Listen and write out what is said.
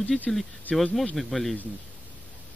Возбудителей всевозможных болезней.